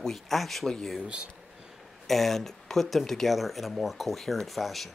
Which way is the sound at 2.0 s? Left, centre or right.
Centre.